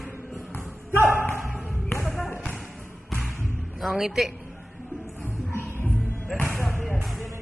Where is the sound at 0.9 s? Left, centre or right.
Right.